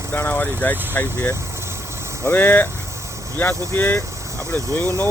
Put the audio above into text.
દાણાવાળી જાત થાય છે. હવે જ્યાં સુધી આપણે જોયું ન.